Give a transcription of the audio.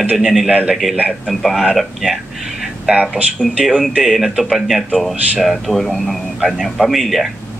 Doon niya nilalagay lahat ng pangarap niya. Tapos unti-unti natupad niya to sa tulong ng kanyang pamilya.